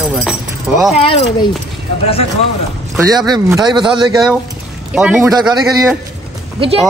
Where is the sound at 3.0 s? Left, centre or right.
Centre.